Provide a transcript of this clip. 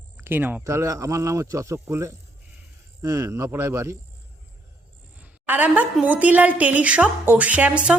কী নাম আপনার? তাহলে আমার নাম হচ্ছে অশোক কোলে, হ্যাঁ, নপাড়ায় বাড়ি। আরামবাগ মতিলাল টেলিশপ ও স্যামসাং।